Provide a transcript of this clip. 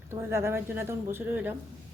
তোমাদের দাদাভাইয়ের জন্য এতক্ষণ বসে রইলাম।